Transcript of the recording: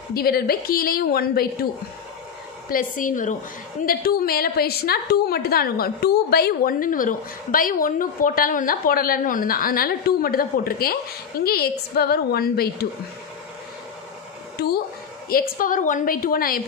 Divided by கீழேயும் 1 by 2 plus சின்னு வரும். இந்த டூ மேலே போயிடுச்சுன்னா டூ மட்டும் தான் இருக்கும். டூ பை ஒன்றுன்னு வரும். பை ஒன்று போட்டாலும் ஒன்று தான், போடலைன்னு ஒன்று தான். அதனால டூ மட்டும் தான் போட்டிருக்கேன். இங்கே x power 1 by 2, 2 x power 1 by 2 நான்.